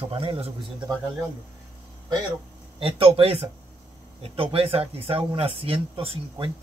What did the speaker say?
Paneles, suficiente para cargarlo. Pero esto pesa quizás unas 150.